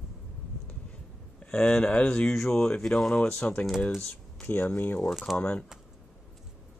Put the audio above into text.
And as usual, if you don't know what something is, PM me or comment.